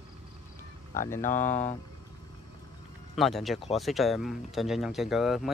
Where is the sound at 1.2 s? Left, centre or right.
Left.